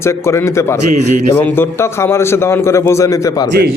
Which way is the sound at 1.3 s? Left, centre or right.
Centre.